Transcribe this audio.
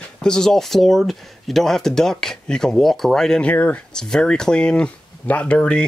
This is all floored. You don't have to duck. You can walk right in here. It's very clean, not dirty.